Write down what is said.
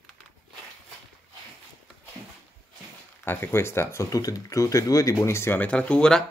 Anche questa, sono tutte e due di buonissima metratura.